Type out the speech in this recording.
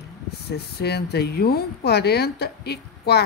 61, 44.